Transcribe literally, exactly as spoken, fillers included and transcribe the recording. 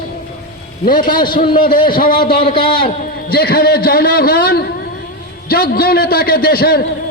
নেতা শূন্য দেশ হওয়া দরকার, যেখানে জনগণ যোগ্য নেতাকে দেশের।